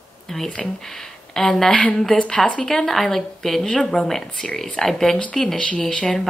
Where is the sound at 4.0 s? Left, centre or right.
Left.